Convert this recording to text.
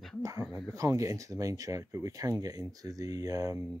Apparently, we can't get into the main church, but we can get into the